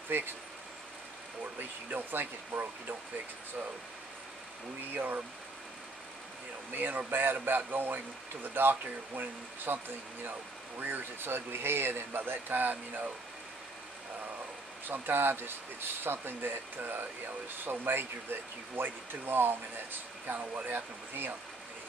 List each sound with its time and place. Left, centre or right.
0.1 s speech: right
1.4 s speech: right
4.9 s speech: right
6.7 s speech: right
14.9 s speech: right
20.3 s speech: right
20.7 s speech: right